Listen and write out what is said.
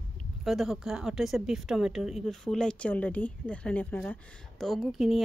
ও দেখউক্কা, ওটা অইছে বিফ টমেটোর, এগুর ফুল আইছে অলরেডি, দেখরানি আপনারা। তো ওগু কিনি।